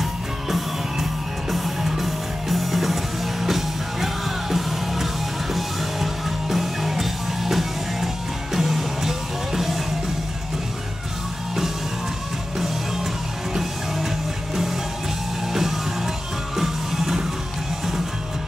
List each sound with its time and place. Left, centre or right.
0.0 s music: centre
12.5 s music: centre
15.5 s music: centre